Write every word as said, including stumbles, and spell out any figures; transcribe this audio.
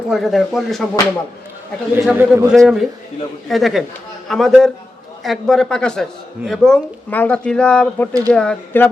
Quality দেখেন, quality সম্পূর্ণ মাল। একটা জিনিস আপনাকে বুঝাই আমি, এই দেখেন আমাদের একবারে পাকা সাইজ এবং মালটা তিলা পট্টি তিলা।